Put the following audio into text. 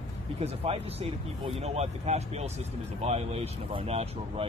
Because if I just say to people, you know what, the cash bail system is a violation of our natural rights.